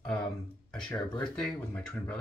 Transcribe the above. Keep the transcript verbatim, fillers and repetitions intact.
Um, I share a birthday with my twin brother.